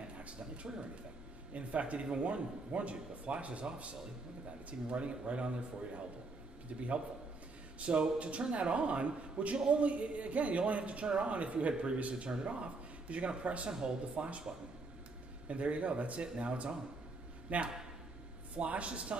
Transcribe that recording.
Accidentally trigger anything. In fact, it even warns you, the flash is off, silly. Look at that. It's even writing it right on there for you to be helpful. So to turn that on, which you only, again, you only have to turn it on if you had previously turned it off, is you're going to press and hold the flash button. And there you go. That's it. Now it's on. Now, flash is telling